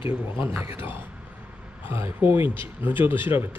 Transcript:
よくわかんないけど、はい、4インチ、後ほど調べて。